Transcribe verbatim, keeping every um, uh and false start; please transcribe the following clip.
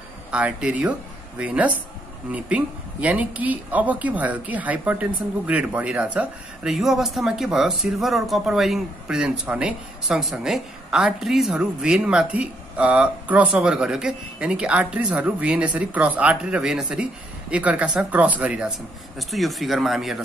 आर्टेरियो Venus निपिङ। यानि कि अब के भयो कि हाइपरटेन्सनको ग्रेड बढिरहेछ र यो अवस्थामा के भयो, सिल्भर और copper wiring present छ नै, सँगसँगै आर्टरिजहरू भेनमाथि क्रस ओभर गर्यो के, यानि कि आर्टरिजहरू भेन यसरी क्रस, आर्टरी र भेन यसरी एकअर्कासँग क्रस गरिरहेछन्, जस्तो यो फिगरमा हामी हेर्न।